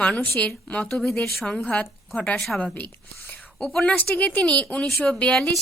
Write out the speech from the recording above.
মানুষের মতভেদের সংঘাত ঘটা স্বাভাবিক। উপন্যাসটিকে তিনি 1942